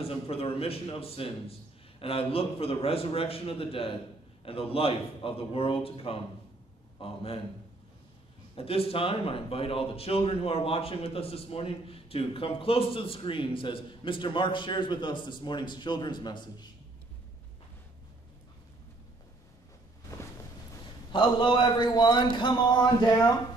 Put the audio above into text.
For the remission of sins, and I look for the resurrection of the dead and the life of the world to come. Amen. At this time, I invite all the children who are watching with us this morning to come close to the screens as Mr. Mark shares with us this morning's children's message. Hello, everyone. Come on down.